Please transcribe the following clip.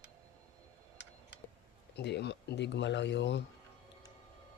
Hindi gumalaw yung.